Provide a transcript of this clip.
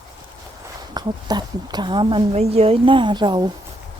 เขาตัดขามันไว้เย้ยหน้าเรา